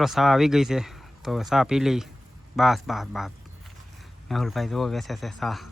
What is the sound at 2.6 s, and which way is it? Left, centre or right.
Speech, centre.